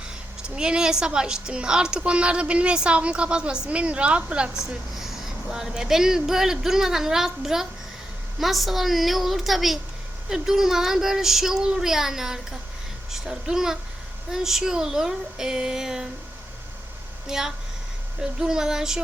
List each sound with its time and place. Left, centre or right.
0.4 s a woman's voice: centre
17.2 s a woman's voice: centre